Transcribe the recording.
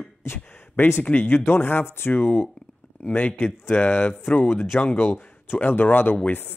Basically, you don't have to make it through the jungle to El Dorado with